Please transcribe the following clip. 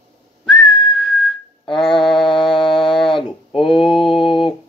الو.